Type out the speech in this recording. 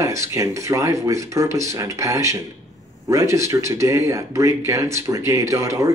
can thrive with purpose and passion. Register today at brigantsbrigade.org.